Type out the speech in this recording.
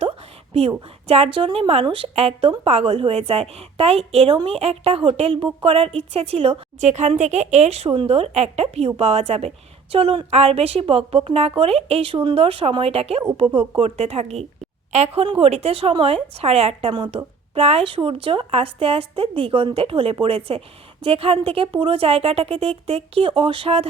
View, যার জন্যে মানুষ একদম পাগল হয়ে যায়। তাই এরমই একটা হোটেল বুক করার ইচ্ছে ছিল যেখান থেকে এর সুন্দর একটা ভিউ পাওয়া যাবে। চলুন আর বেশি বকবক না করে এই সুন্দর সময়টাকে উপভোগ করতে থাকি। এখন ঘড়িতে সময় 8:30 মতো। প্রায় সূর্য আস্তে আস্তে দিগন্তে ঢলে পড়েছে, যেখান থেকে পুরো জায়গাটাকে দেখতে কি অসাধারণ।